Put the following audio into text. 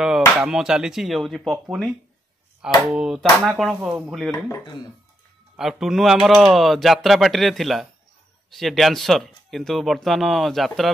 କାମ ଚାଲିଛି। ଇଏ ହେଉଛି ପପୁନି, ଆଉ ତା ନାଁ କ'ଣ ଭୁଲିଗଲିଣି। ଆଉ ଟୁନୁ ଆମର ଯାତ୍ରା ପାର୍ଟିରେ ଥିଲା, ସିଏ ଡ୍ୟାନ୍ସର, କିନ୍ତୁ ବର୍ତ୍ତମାନ ଯାତ୍ରା।